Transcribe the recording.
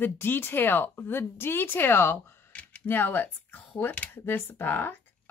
The detail, the detail. Now let's clip this back.